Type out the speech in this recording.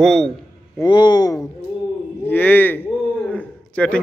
ओ ये चैटिंग।